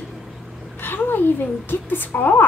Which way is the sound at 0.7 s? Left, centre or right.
Left.